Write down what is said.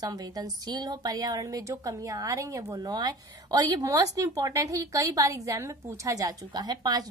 संवेदनशील हो, पर्यावरण में जो कमियां आ रही हैं वो न आए। और ये मोस्ट इंपॉर्टेंट है, ये कई बार एग्जाम में पूछा जा चुका है। 5